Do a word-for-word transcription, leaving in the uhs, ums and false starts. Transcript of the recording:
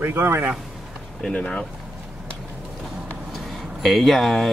Where are you going right now? In and out. Hey guys.